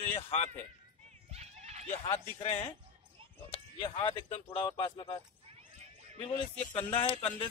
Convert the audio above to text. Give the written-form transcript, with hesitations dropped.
ये हाथ है, ये हाथ दिख रहे हैं, ये हाथ एकदम थोड़ा और पास में कर, बिल्कुल ये कंधा है, कंधे।